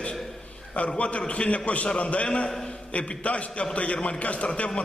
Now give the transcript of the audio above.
Αργότερα το 1941 επιτάσσεται από τα γερμανικά στρατεύματα.